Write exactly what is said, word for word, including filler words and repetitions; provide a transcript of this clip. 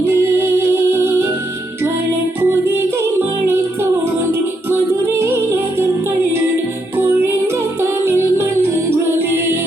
வளர் பொதிகை மலை தோன்றி மதுரை நகர் கண்டு பொழிந்த தமிழ் மன்றமே.